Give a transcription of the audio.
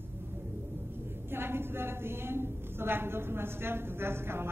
Can I get to that at the end so that I can go through my steps? Because that's kind of